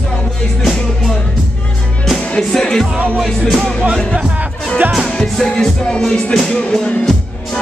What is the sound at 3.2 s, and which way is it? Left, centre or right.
Speech, centre.